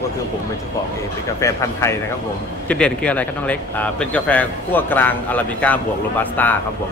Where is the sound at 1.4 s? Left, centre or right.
Centre.